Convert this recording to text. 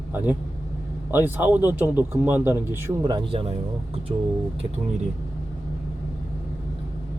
아니? 아니 4, 5년 정도 근무한다는 게 쉬운 건 아니잖아요. 그쪽 계통일이.